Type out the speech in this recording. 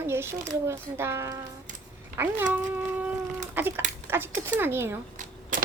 열심히 그려보겠습니다. 안녕. 아직 끝은 아니에요.